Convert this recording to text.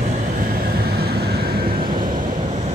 (no speech)